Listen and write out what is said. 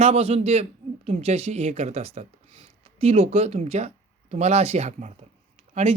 मनापासून ते तुमच्याशी हे करत असतात, ती लोकं तुम्हाला अशी हाक मारतात. आणि.